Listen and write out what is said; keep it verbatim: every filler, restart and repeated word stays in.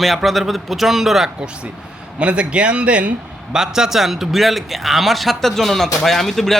আমি আপনাদের প্রতি প্রচণ্ড রাগ করছি, মানে যে জ্ঞান দেন, বাচ্চা চান তো বিড়াল আমার স্বার্থের জন্য না তো ভাই, আমি তো বিড়াল।